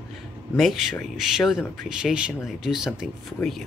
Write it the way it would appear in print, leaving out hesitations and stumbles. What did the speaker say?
Make sure you show them appreciation when they do something for you.